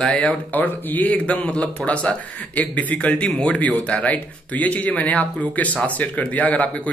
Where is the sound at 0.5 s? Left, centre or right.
Left.